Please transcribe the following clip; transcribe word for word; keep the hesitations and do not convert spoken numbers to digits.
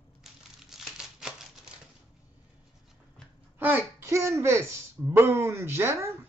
All right, Canvas, Boone Jenner.